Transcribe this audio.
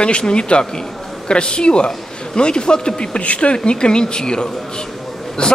Конечно, не так и красиво, но эти факты предпочитают не комментировать.